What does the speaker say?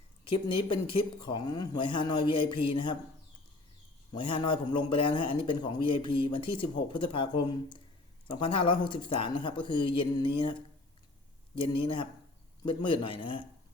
คลิปนี้เป็นคลิปของหวยฮานอย VIP นะครับ หวยฮานอยผมลงไปแล้วนะฮะ อันนี้เป็นของ VIP วันที่ 16 พฤษภาคม 2563 นะครับ ก็คือเย็นนี้นะ เย็นนี้นะครับ มืดๆหน่อยนะฮะ